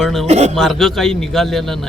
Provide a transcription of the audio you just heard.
पण मार्ग काही निघालेला नाही.